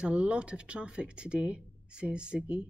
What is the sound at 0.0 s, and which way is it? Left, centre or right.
Speech, centre.